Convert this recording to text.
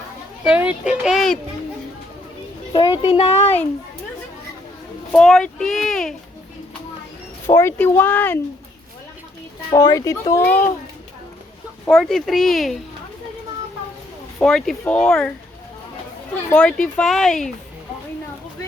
38, 39, 40, 41, 42, 43, 44, 45.